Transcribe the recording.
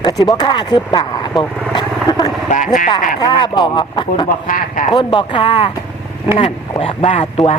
ก็สิบ่ค่าคือป่าบ่ ปลา คือป่าค่าบ่ คนบ่ค่าค่ะ คนบ่ค่านั่นแขวกบ้าตัว